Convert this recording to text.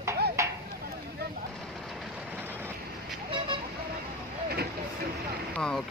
Okay.